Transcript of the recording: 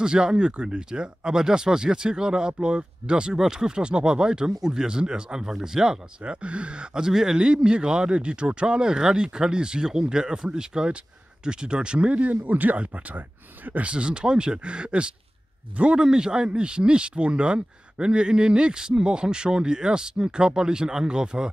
Jahr angekündigt, ja. Aber das, was jetzt hier gerade abläuft, das übertrifft das noch bei weitem und wir sind erst Anfang des Jahres, ja. Also wir erleben hier gerade die totale Radikalisierung der Öffentlichkeit durch die deutschen Medien und die Altparteien. Es ist ein Träumchen. Es würde mich eigentlich nicht wundern, wenn wir in den nächsten Wochen schon die ersten körperlichen Angriffe